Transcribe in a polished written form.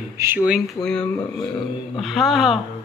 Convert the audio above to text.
Showing हाँ।